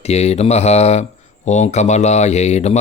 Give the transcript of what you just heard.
நமஹ. ஓம் கமலாயை நம.